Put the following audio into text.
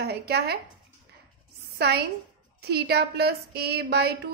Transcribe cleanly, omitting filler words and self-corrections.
है, क्या है? Sine theta plus A by two.